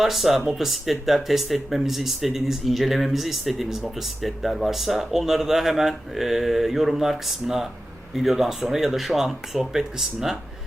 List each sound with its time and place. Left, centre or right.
0.0 s speech: centre